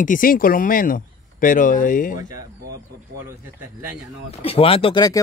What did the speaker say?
25 lo menos. Pero de ahí. ¿Cuánto crees que